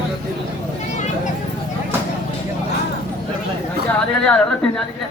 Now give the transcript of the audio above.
अलीकडे या, रस्त्याने अलीकडे.